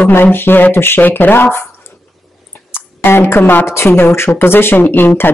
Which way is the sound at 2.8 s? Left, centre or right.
Left.